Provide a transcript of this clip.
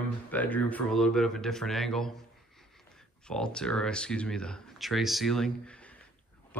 Bedroom from a little bit of a different angle. Vault, or excuse me, the tray ceiling.